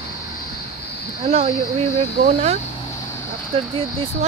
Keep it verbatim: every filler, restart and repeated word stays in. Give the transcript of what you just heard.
Ano, you, we will go na after thi- this one.